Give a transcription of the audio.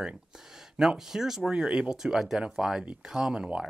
Now, here's where you're able to identify the common wire.